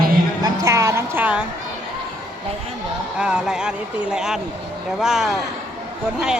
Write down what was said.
น้ำชา น้ำชา ไลอ้อนเหรอ ไลอัน FC ไลอันแต่ว่า คนให้